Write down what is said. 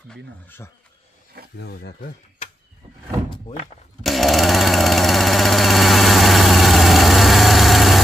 Bine. Așa. Ia o leacă. Apoi.